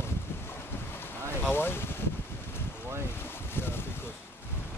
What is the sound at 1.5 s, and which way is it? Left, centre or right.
Speech, left.